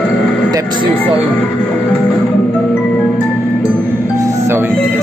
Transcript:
Tepsiju sa ovim.